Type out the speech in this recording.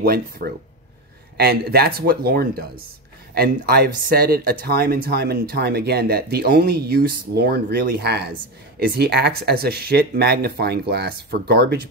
Went through. And that's what Lorne does. And I've said it a time and time and time again that the only use Lorne really has is he acts as a shit magnifying glass for garbage.